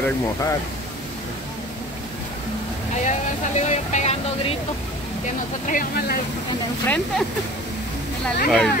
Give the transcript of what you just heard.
Mojar. Ahí había salido yo pegando gritos, que nosotros íbamos en el frente, en la línea.